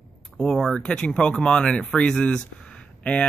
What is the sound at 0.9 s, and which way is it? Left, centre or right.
Speech, left.